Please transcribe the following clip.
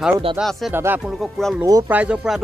আৰু দাদা আছে, দাদা আপোনালোকক পূৰা ল' প্ৰাইজৰ পৰা।